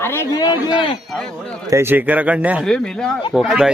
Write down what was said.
त्या शेखराकडनं कोकता.